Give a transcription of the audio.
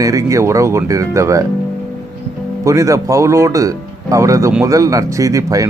நெருங்கிய உறவு கொண்டிருந்தவர். புனித பவுலோடு அவரது முதல் நற்செய்தி பயண.